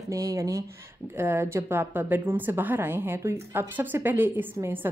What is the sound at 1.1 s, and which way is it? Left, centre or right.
A woman's voice, right.